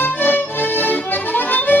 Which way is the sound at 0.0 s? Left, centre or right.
Left.